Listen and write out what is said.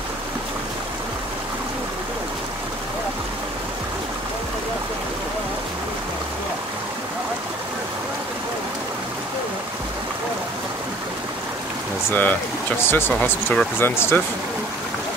There's Justice, our hospital representative.